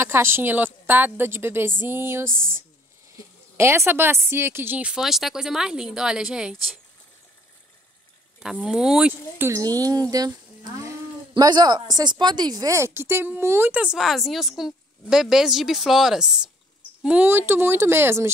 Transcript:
A caixinha lotada de bebezinhos. Essa bacia aqui de infante tá a coisa mais linda, olha, gente. Tá muito linda. Mas, ó, vocês podem ver que tem muitas vasinhas com bebês de bifloras. Muito, muito mesmo.